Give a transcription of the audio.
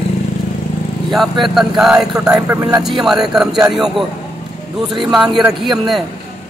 यहाँ पे तनख्वाह एक तो टाइम पे मिलना चाहिए हमारे कर्मचारियों को। दूसरी मांग ये रखी हमने।